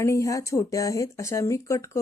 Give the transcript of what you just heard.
आणि ह्या छोट्या आहेत अशा मी कट करून.